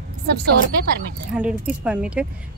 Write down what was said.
सब 100 रुपये पर metre. 100 rupees per metre.